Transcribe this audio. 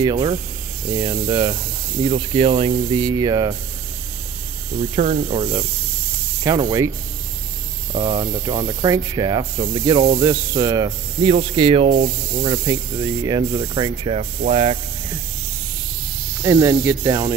And needle scaling the return or the counterweight on the crankshaft. So I'm going to get all this needle scaled. We're going to paint the ends of the crankshaft black and then get down.